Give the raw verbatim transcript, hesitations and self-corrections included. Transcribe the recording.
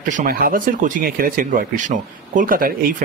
একটা সময় হাবাসের কোচিংয়ে খেলেছেন রয় কৃষ্ণ। কলকাতার এই।